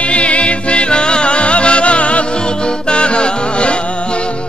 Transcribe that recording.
Si lava la suttana.